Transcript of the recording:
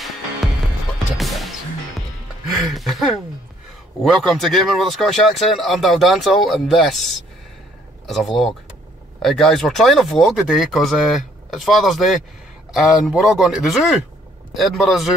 Welcome to Gaming with a Scottish Accent. I'm Dal Dancehall and this is a vlog. Hey guys, we're trying a vlog today because it's Father's Day and we're all going to the zoo, Edinburgh Zoo.